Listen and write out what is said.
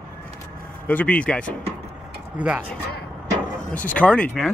Those are bees, guys. Look at that. This is carnage, man.